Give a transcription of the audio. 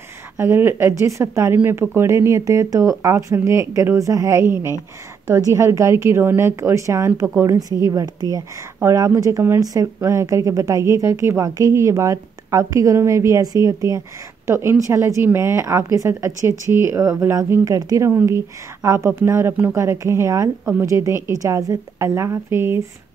अगर जिस अफ्तारी में पकौड़े नहीं होते तो आप समझें कि रोज़ा है ही नहीं। तो जी हर घर की रौनक और शान पकौड़ों से ही बढ़ती है। और आप मुझे कमेंट से करके बताइएगा कि वाकई ही ये बात आपके घरों में भी ऐसी ही होती है। तो इंशाल्लाह जी मैं आपके साथ अच्छी अच्छी व्लॉगिंग करती रहूँगी। आप अपना और अपनों का रखें ख्याल और मुझे दें इजाज़त। अल्लाह हाफिज़।